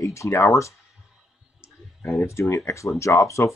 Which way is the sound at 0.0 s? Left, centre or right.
Left.